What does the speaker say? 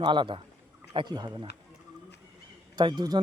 আলাদা, একই হবে না। তাই দুজন।